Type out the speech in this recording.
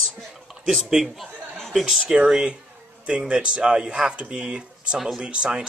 This big, big scary thing that you have to be some elite scientist.